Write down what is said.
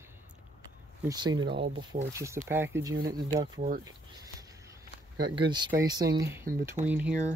We've seen it all before. It's just a package unit and ductwork. Got good spacing in between here.